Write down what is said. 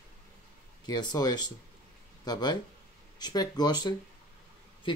Que é só esta. Está bem? Espero que gostem.